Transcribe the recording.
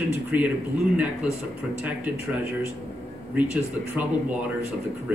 To create a blue necklace of protected treasures reaches the troubled waters of the Caribbean.